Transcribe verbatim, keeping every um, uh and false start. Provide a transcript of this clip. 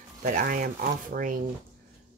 But I am offering